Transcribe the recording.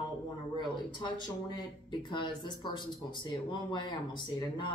Don't want to really touch on it because this person's going to see it one way, I'm going to see it another.